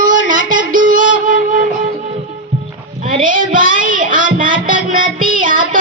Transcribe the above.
નાટક જુઓ. અરે ભાઈ, આ નાટક નથી, આ તો.